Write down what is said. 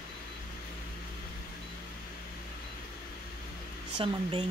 Someone being